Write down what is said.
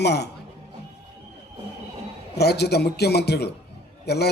ನಮ್ಮ ರಾಜ್ಯದ ಮುಖ್ಯಮಂತ್ರಿಗಳು ಎಲ್ಲ.